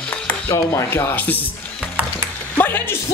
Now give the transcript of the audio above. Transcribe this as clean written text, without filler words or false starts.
Oh my gosh, this is... My head just